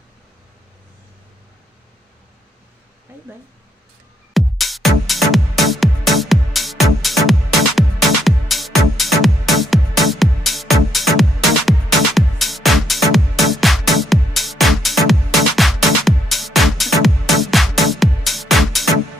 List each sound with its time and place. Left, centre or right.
4.3 s music: centre